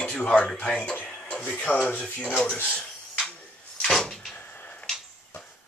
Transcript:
Too hard to paint because if you notice,